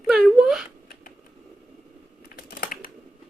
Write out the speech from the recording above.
ไหนวะ